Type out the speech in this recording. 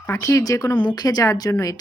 পাখির যে কোনো মুখে যাওয়ার জন্য এটা।